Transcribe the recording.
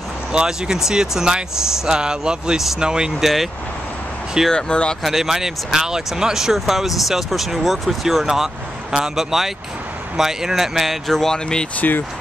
Well, as you can see, it's a nice, lovely snowing day here at Murdock Hyundai. My name's Alex. I'm not sure if I was a salesperson who worked with you or not, but Mike, my internet manager, wanted me to